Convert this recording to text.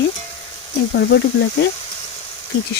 এই বরবটিগুলোকে কিছু।